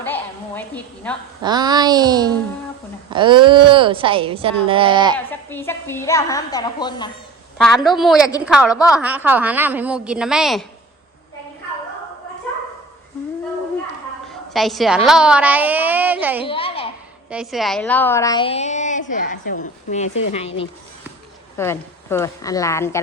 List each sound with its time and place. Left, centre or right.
0.0 s a sound: centre
1.4 s a woman's voice: centre
5.1 s a woman's voice: centre
7.6 s a woman's voice: centre
14.3 s a woman's voice: centre
16.5 s a sound: centre
17.2 s a woman's voice: centre
21.5 s a woman's voice: centre